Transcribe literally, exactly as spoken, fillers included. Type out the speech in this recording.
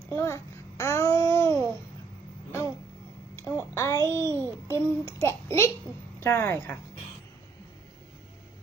ว่าเอา เอา เอาไอ ติมแตะลิด ใช่ค่ะ